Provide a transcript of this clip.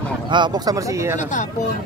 Ah, buksan mo si ano. Tapon.